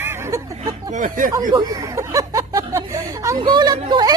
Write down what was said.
Ang gulat ko eh.